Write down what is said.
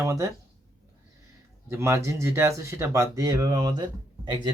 আমাদের যে মার্জিন যেটা আছে সেটা বাদ দিয়ে এভাবে আমাদের।